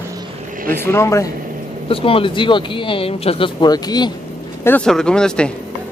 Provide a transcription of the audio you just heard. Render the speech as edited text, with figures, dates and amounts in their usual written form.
De su nombre. Entonces, como les digo, aquí hay muchas cosas por aquí. Eso se lo recomiendo este.